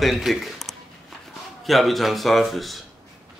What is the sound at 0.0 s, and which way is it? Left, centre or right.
Speech, centre.